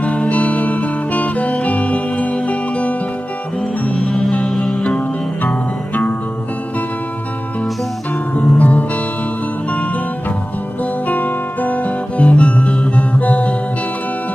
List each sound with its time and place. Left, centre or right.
0.0 s music: left
3.9 s music: centre
4.9 s music: left
8.4 s music: left
11.0 s guitar: left
13.2 s music: left